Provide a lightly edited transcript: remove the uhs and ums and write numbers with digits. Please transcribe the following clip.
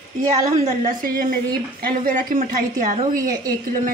ये अल्हम्दुलिल्लाह से ये मेरी एलोवेरा की मिठाई तैयार हो गई है। 1 किलो।